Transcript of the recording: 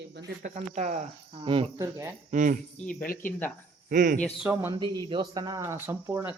ಬಂದಿರತಕ್ಕಂತ ಭಕ್ತರಿಗೆ ಈ ಬೆಳಕಿಂದ ಎಷ್ಟೋ ಮಂದಿ ಈ ದೇವಸ್ಥಾನ ಸಂಪೂರ್ಣ.